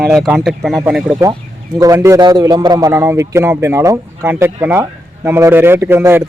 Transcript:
அதனால் கான்டாக்ட் பண்ணால் பண்ணி கொடுப்போம். உங்கள் வண்டி ஏதாவது விளம்பரம் பண்ணணும், விற்கணும் அப்படின்னாலும் கான்டாக்ட் பண்ணால் நம்மளுடைய ரேட்டுக்கு இருந்தால் எடுத்து.